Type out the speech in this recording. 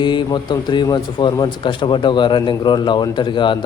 మొత్తం 3 months 4 months కష్టపడ్డావు running గ్రౌండ్లో ఒంటరిగా.